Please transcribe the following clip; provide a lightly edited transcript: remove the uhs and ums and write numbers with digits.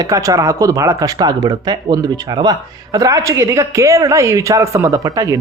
ಲೆಕ್ಕಾಚಾರ ಹಾಕೋದು ಬಹಳ ಕಷ್ಟ ಆಗಿಬಿಡುತ್ತೆ ಒಂದು ವಿಚಾರವ. ಅದರ ಆಚೆಗೆ ಇದೀಗ ಕೇರಳ ಈ ವಿಚಾರಕ್ಕೆ ಸಂಬಂಧಪಟ್ಟಾಗ.